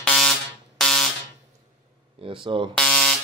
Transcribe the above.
Yeah, so.